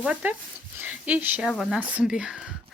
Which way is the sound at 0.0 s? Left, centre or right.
Right.